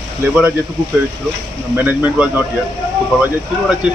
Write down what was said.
লেবাররা যেটুকু পেরেছিল, management was not here, supervisor ছিল, ওরা চেষ্টা।